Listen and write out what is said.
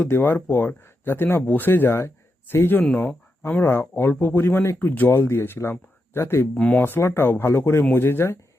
দেওয়ার পর যাতে না বসে যায় সেই জন্য আমরা অল্প পরিমাণে একটু জল দিয়েছিলাম, যাতে মশলাটাও ভালো করে মজে যায়।